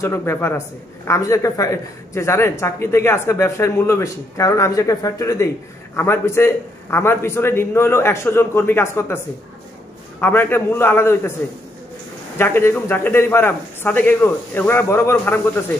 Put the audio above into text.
ব্যাপার আছে। আমি যে একটা যে জানেন, চাকরি থেকে আজকে ব্যবসায়ের মূল্য বেশি, কারণ আমি যে একটা ফ্যাক্টরি দেই, আমার পিছনে নিম্ন হলেও 100 জন কর্মী কাজ করতেছে, আমার একটা মূল্য আলাদা হইতেছে। যাকে যেরকম যাকে dairy farm, Sadek agro, ওনারা বড় বড় ফার্ম করতেছে।